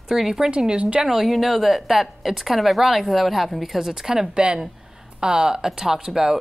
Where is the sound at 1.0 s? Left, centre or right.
Centre.